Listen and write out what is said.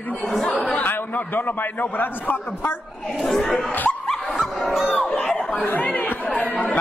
I don't know, don't nobody know, but I just popped a perk.